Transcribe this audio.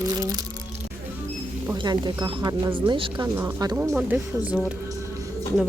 Гривень. Погляньте, яка гарна знижка на аромадифузор.